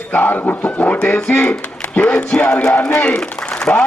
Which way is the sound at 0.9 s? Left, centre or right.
Centre.